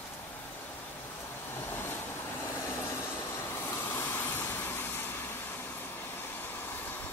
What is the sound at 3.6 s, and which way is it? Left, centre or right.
Vehicle, left.